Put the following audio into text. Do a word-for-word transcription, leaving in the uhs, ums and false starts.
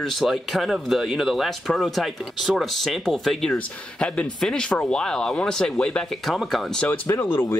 Like kind of the, you know, the last prototype sort of sample figures have been finished for a while. I want to say way back at Comic-Con, so it's been a little bit.